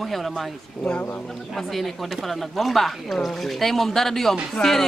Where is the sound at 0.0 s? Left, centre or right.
Centre.